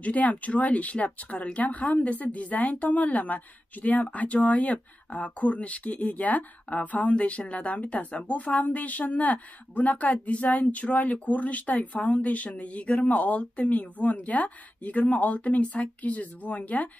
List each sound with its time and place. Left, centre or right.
0.0 s a woman's voice: left